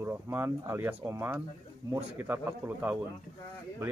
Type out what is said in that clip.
Rohman alias Oman, umur sekitar 40 tahun.